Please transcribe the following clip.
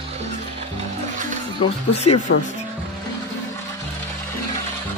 It goes to sear first.